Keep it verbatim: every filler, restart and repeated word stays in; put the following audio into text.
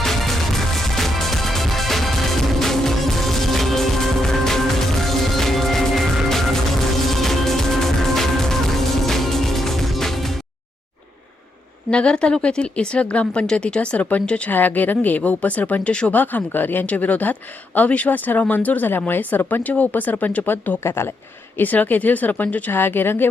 नगर तालुक्यातील इसळक ग्रामपंचायतीच्या सरपंच छाया गेरंगे व उपसरपंच शोभा खामकर यांच्या विरोधात अविश्वास ठराव मंजूर झाल्यामुळे सरपंच व उपसरपंचपद धोक्यात आलंय. इसळक येथील सरपंच छाया गेरंगे.